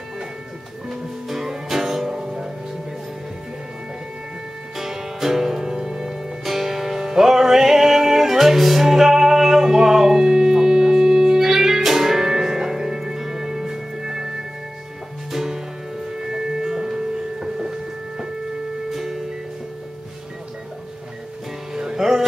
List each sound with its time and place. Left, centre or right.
0.8 s music: centre
4.7 s music: centre
15.3 s music: centre
18.9 s music: centre
21.7 s music: centre